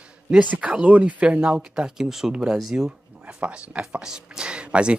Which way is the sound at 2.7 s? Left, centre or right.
Right.